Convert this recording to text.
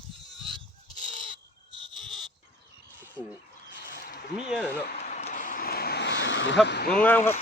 ผู้ เมียเนาะ นี่ครับงามๆครับ